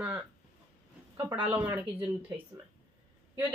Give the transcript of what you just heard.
कपड़ा लवाने की जरूरत है इसमें। यो।